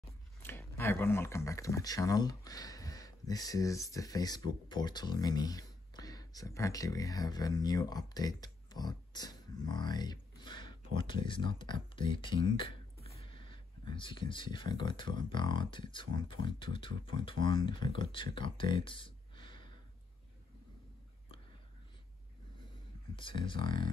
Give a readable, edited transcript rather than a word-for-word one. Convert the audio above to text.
Hi everyone, welcome back to my channel. This is the Facebook Portal Mini. So apparently we have a new update, but my portal is not updating. As you can see, if I go to about, it's 1.22.1. If I go check updates, it says I